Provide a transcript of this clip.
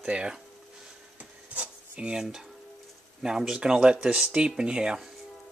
There. And now I'm just going to let this steep in here.